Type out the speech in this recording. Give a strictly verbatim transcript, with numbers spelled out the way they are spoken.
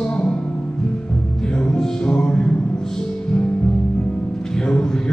Teus olhos, teu.